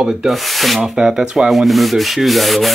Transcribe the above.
All the dust coming off that. That's why I wanted to move those shoes out of the way.